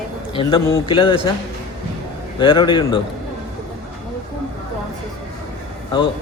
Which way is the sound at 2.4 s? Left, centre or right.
Centre.